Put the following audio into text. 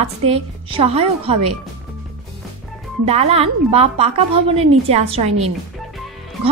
বাঁচতে সহায়ক হবে। দালান বা পাকা ভবনের নিচে আশ্রয় নিন।